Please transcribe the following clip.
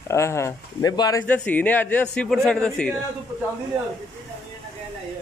ہاں ہاں، نہیں، بارش دسی نیں اج، 80% دسی نیں۔ توں چلدی نہیں۔